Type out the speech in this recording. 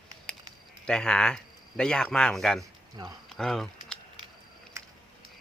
แต่หาได้ยากมากเหมือนกัน เนาะ เออ